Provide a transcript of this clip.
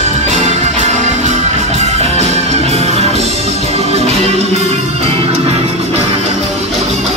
(no speech)